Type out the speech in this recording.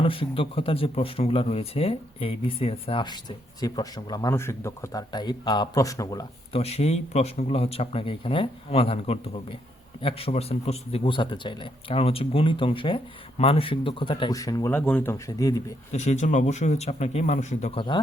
মানসিক দক্ষতার যে প্রশ্নগুলো রয়েছে এই বিসিএস এ আসছে যে প্রশ্নগুলো মানসিক দক্ষতার টাইপ প্রশ্নগুলা, তো সেই প্রশ্নগুলো হচ্ছে আপনাকে এখানে সমাধান করতে হবে 100% প্রস্তুতি গোছাতে চাইলে। কারণ হচ্ছে গণিত অংশে মানসিক দক্ষতা টাইপ কোশ্চেনগুলো গণিত অংশে দিয়ে দিবে, তো সেই জন্য অবশ্যই হচ্ছে আপনাকে মানসিক দক্ষতা।